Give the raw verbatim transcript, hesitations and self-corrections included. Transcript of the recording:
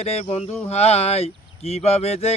রে বন্ধু ভাই, কিভাবে যে।